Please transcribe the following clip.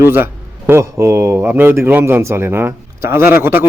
রোজা। ও হো, আপনার ওদিকে রমজান চলে না? চাচারা কথা।